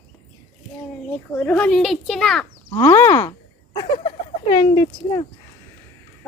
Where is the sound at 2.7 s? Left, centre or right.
Centre.